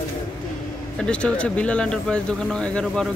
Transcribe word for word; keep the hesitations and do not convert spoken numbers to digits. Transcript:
অ্যাড্রেসটা হচ্ছে বিলাল এন্টারপ্রাইজ, দোকান এগারো বারো।